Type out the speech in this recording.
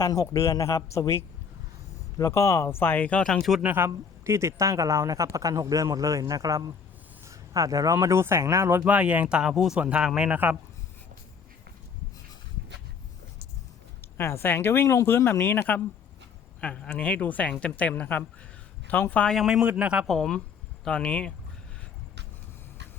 กัน 6 เดือนนะครับ สวิตช์ แล้วก็ไฟก็ทั้งชุดนะครับ ที่ติดตั้งกับเรานะครับ ประกัน 6 เดือนหมดเลยนะครับ เดี๋ยวเรามาดูแสงหน้ารถว่าแยงตาผู้สวนทางไหมนะครับ แสงจะวิ่งลงพื้นแบบนี้นะครับ อันนี้ให้ดูแสงเต็มๆนะครับ ท้องฟ้ายังไม่มืดนะครับผมตอนนี้